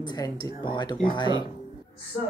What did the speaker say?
Intended, by the way.